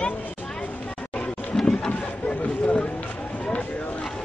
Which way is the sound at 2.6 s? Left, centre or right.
Left.